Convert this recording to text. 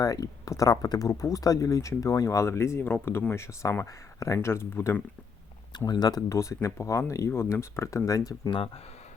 І потрапити в групову стадію Ліги Чемпіонів, але в Лізі Європи думаю, що саме Рейнджерс буде виглядати досить непогано і одним з претендентів на